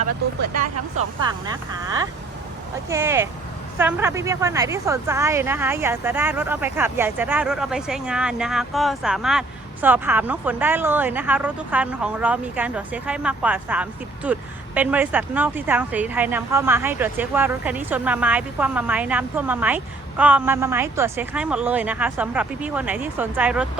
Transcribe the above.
ประตูเปิดได้ทั้งสองฝั่งนะคะ โอเคสำหรับพี่ๆคนไหนที่สนใจนะคะ อยากจะได้รถเอาไปขับ อยากจะได้รถเอาไปใช้งานนะคะ ก็สามารถสอบถามน้องฝนได้เลยนะคะ รถทุกคันของเรามีการตรวจเช็คให้มากกว่า 30 จุด เป็นบริษัทนอกที่ทางเสรีไทยนำเข้ามาให้ตรวจเช็คว่ารถคันนี้ชนมาไหมพลิกคว่ำมาไหมน้ำท่วมมาไหมก็มาไหมตรวจเช็คให้หมดเลยนะคะสำหรับพี่ๆคนไหนที่สนใจรถ